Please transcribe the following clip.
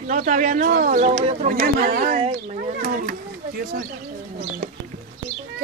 No, todavía no, luego yo creo mañana. Mañana.